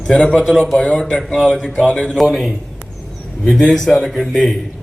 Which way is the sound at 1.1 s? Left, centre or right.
Centre.